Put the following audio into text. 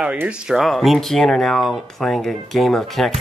You're strong. Me and Kian are now playing a game of Connect